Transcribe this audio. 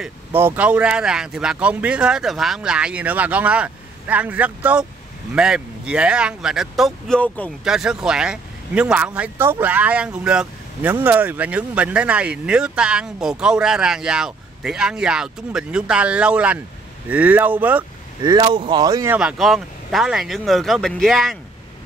Bồ câu ra ràng thì bà con biết hết rồi phải không, lại gì nữa bà con ha. Ăn rất tốt, mềm, dễ ăn và nó tốt vô cùng cho sức khỏe. Nhưng mà không phải tốt là ai ăn cũng được. Những người và những bệnh thế này, nếu ta ăn bồ câu ra ràng vào thì ăn vào chúng bệnh chúng ta lâu lành, lâu bớt, lâu khỏi nha bà con. Đó là những người có bệnh gan.